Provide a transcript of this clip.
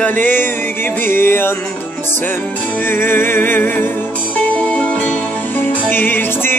Alev gibi yandım söndüm. İlk.